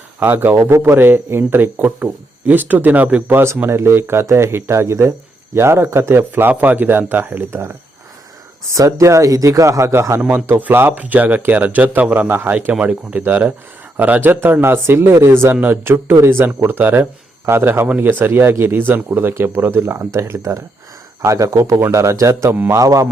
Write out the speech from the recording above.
ಆಗ ಒಬ್ಬೊಬ್ಬರೇ ಎಂಟ್ರಿ ಕೊಟ್ಟು, ಇಷ್ಟು ದಿನ ಬಿಗ್ ಬಾಸ್ ಮನೆಯಲ್ಲಿ ಕತೆ ಹಿಟ್ಟಾಗಿದೆ, ಯಾರ ಕತೆ ಫ್ಲಾಪ್ ಆಗಿದೆ ಅಂತ ಹೇಳಿದ್ದಾರೆ. ಸದ್ಯ ಇದೀಗ ಆಗ ಹನುಮಂತು ಫ್ಲಾಪ್ ಜಾಗಕ್ಕೆ ರಜತ್ ಅವರನ್ನ ಆಯ್ಕೆ ಮಾಡಿಕೊಂಡಿದ್ದಾರೆ. ರಜತ್ ಅಣ್ಣ ಸಿಲ್ಲಿ ರೀಸನ್, ಜುಟ್ಟು ರೀಸನ್ ಕೊಡ್ತಾರೆ, ಆದರೆ ಅವನಿಗೆ ಸರಿಯಾಗಿ ರೀಸನ್ ಕೊಡೋದಕ್ಕೆ ಬರೋದಿಲ್ಲ ಅಂತ ಹೇಳಿದ್ದಾರೆ. ಆಗ ಕೋಪಗೊಂಡ ರಜತ್ ಮಾವ.